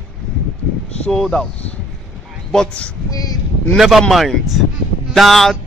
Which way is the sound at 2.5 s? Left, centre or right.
Centre.